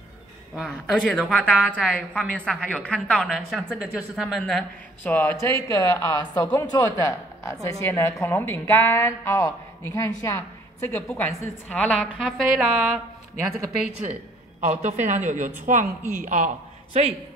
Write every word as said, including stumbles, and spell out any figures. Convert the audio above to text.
哇！而且的话，大家在画面上还有看到呢，像这个就是他们呢所这个啊手工做的啊这些呢恐龙饼干哦。你看一下这个，不管是茶啦、咖啡啦，你看这个杯子哦，都非常有有创意哦。所以。